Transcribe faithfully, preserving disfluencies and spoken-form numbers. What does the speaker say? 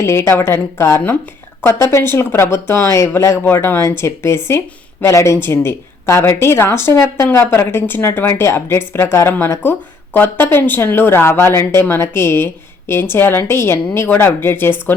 Late అవ్వటానికి కారణం కొత్త పెన్షన్లకు ప్రభుత్వం ఇవ్వలేకపోవడం అని చెప్పేసి వెల్లడించింది. కాబట్టి రాష్ట్ర వ్యాప్తంగా ప్రకటించినటువంటి అప్డేట్స్ ప్రకారం మనకు కొత్త పెన్షన్లు రావాలంటే మనకి ఏం చేయాలంటే ఇవన్నీ కూడా అప్డేట్ చేసుకొని.